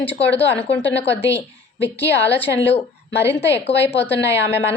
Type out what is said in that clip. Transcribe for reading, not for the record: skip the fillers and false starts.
ఆలోచించకూడదు అనుకుంటున్న కొద్దీ విక్కీ ఆలోచనలు మరింత ఎక్కువైపోతున్నాయి ఆమె.